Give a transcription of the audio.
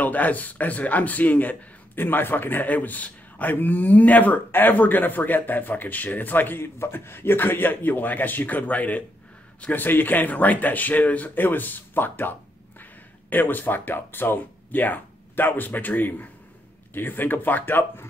As I'm seeing it in my fucking head. It was, I'm never, ever gonna forget that fucking shit. It's like, well, I guess you could write it. I was gonna say you can't even write that shit. It was fucked up. It was fucked up. So, yeah, that was my dream. Do you think I'm fucked up?